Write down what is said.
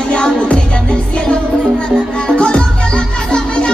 Botella en el cielo. Colombia la casa.